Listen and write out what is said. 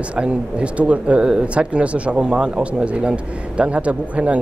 Ist ein zeitgenössischer Roman aus Neuseeland. Dann hat der Buchhändler